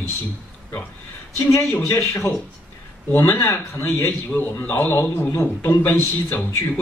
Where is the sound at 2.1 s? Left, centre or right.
Left.